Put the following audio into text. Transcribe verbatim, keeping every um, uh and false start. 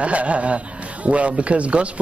Well, because gospel.